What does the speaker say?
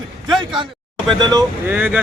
జై కాంగ్రెస్. పెద్దలు.